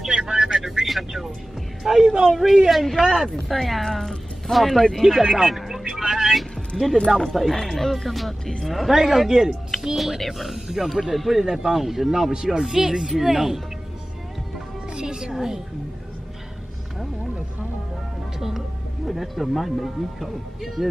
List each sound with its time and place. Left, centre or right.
0.2 s vehicle: right
0.6 s vehicle: centre
1.8 s speech: centre
5.2 s speech: centre
5.5 s music: centre
7.2 s speech: centre
9.9 s speech: centre
10.5 s speech: centre
11.1 s speech: centre
15.0 s music: centre
15.3 s speech: centre
19.0 s speech: centre